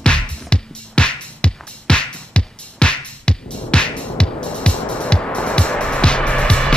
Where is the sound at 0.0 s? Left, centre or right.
Left.